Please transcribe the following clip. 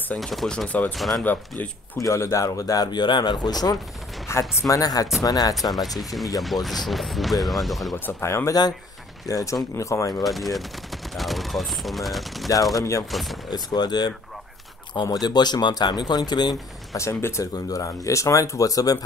که خودشون ثابت کنن و یه پولی حالا در واقع در بیارن برای خودشون، حتما حتما حتما بچه‌ای که می‌گم بازیشون خوبه به من داخل واتساپ پیام بدن، چون می‌خوام این بعد یه در واقع custom، در واقع می‌گم custom squad آماده باشه، ما هم تمرین کنیم که بریم قشنگ بترکونیم دور هم دیگه. عشق من، تو واتساپ.